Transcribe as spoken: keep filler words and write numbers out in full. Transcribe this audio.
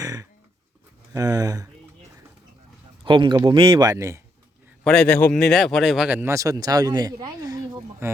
เออ ห่มกับบ่มีบัดนี่ พอได้แต่ห่มนี่แหละพอได้พากันมาชนเช้าอยู่นี่ ได้ยังมีห่ม.